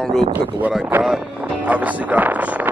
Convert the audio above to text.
Real quick of what I got. Obviously got the